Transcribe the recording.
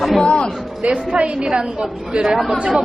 한번 내 스타일이라는 것들을 한번 찍어.